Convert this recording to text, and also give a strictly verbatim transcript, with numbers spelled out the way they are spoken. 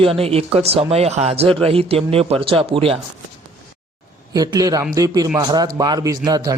અને એક જ સમયે હાજર રહી તેમને પરચા પૂર્યા. એટલે રામદેવ પીર મહારાજ બાર બીજના ધણી.